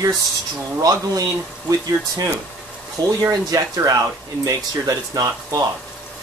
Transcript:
You're struggling with your tune, pull your injector out and make sure that it's not clogged.